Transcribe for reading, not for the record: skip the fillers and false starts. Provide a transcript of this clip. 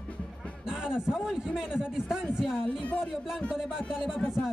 Nada, Saúl Jiménez a distancia. Liborio Blanco de Vaca le va a pasar.